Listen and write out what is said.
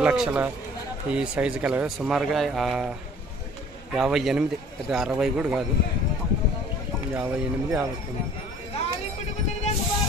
లక్షల ఈ సైజు కల సుమారుగా 58, అది 60 కూడా కాదు, 58 59.